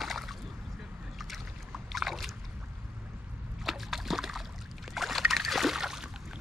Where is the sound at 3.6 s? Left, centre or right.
Centre.